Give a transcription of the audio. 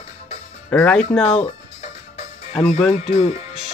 Right now I'm going to